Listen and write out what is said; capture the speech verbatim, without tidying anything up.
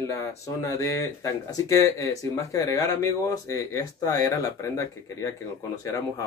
La zona de tanga. Así que eh, sin más que agregar, amigos, eh, esta era la prenda que quería que conociéramos.